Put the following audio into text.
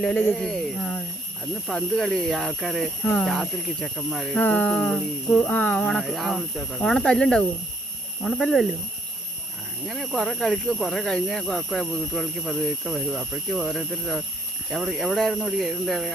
അല്ലേ ചേച്ചി? ആ. അന്ന് പന്ത് കളി ആൾക്കാര് രാത്രിക്ക് ചെക്കന്മാര് കൂക്കും വിളി. ഓണത്തല്ലുണ്ടാവുമോ? ഓണത്തല്ലല്ലോ. അങ്ങനെ കുറെ കളിക്കും. കുറെ കഴിഞ്ഞാൽ ഒക്കെ വീട്ടുകൾക്ക് പതുക്കെ വരും. അപ്പോഴേക്കും ഓരോരുത്തർ എവിടെയായിരുന്നു എന്താ.